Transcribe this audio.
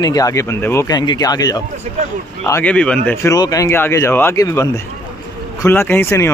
नहीं कि आगे बंद है, वो कहेंगे कि आगे जाओ, आगे भी बंद है, फिर वो कहेंगे आगे जाओ, आगे भी बंद है, खुला कहीं से नहीं।